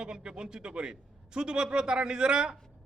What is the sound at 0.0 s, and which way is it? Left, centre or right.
A man's voice, right.